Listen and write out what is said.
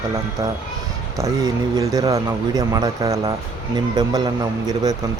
ಅಂತ. ತಾಯಿ, ನೀವು ಇಲ್ದಿರ ನಾವು ವೀಡಿಯೋ ಮಾಡೋಕ್ಕಾಗಲ್ಲ. ನಿಮ್ಮ ಬೆಂಬಲ ನಮ್ಗಿರ್ಬೇಕಂತ.